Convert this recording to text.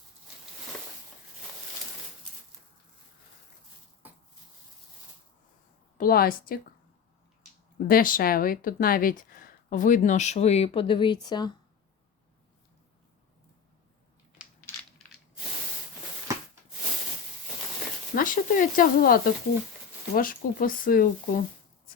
Пластик. Дешевий. Тут навіть видно шви, подивіться. Нащо то я тягла таку важку посилку?